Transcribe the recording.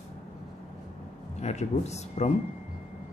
Attributes from.